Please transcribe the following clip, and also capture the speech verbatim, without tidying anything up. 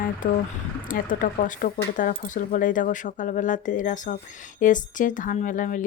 তো এতটা কষ্ট করে তারা ফসল ফলে। এই দেখো সকালবেলাতে এরা সব এসছে ধান মেলামেলি।